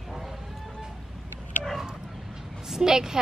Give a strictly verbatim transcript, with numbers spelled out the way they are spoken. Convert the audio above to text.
Snake.